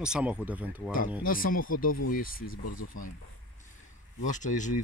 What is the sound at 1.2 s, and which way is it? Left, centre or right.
Speech, left.